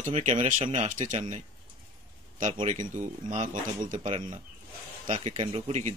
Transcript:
প্রথমে ক্যামেরার সামনে আসতে চান নাই, তারপরে কিন্তু মা কথা বলতে পারেন না, তাকে কেন্দ্র করে কিন্তু।